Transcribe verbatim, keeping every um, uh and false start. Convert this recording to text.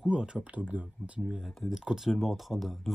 Hein, tu vois, plutôt que de continuer à être, d'être continuellement en train de, de